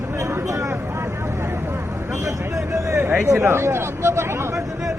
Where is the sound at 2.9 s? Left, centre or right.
Right.